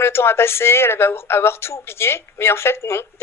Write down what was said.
Le temps a passé, elle va avoir tout oublié, mais en fait non.